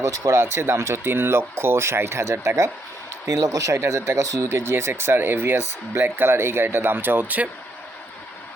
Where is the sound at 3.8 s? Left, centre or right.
Right.